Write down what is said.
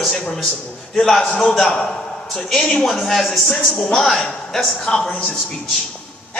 It's impermissible. There lies no doubt to anyone who has a sensible mind, that's a comprehensive speech.